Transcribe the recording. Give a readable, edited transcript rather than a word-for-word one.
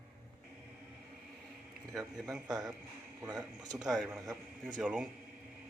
นี่ครับเห็ดนางฟ้าครับพูดนะครับสุดท้ายมานะครับยังเสียวลง